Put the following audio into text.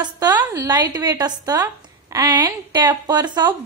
असतं? Light weight असतं. And tapers of.